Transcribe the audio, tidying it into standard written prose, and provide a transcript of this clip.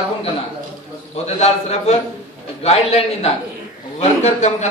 ڪونه ڪندا آهن. عهديدار صرف گائيڊ لائين ڏيندا آهن، ورڪر ڪم ڪندا.